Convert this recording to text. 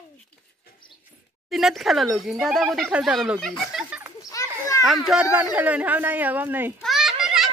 नत खेला लोगिन, दादा को खेलता रहो लोगिन। हम चोर बन खेलो, हम नहीं, अब हम नहीं।